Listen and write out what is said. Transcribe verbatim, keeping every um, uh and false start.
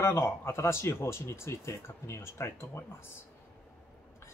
からの新しい方針について確認をしたいと思います。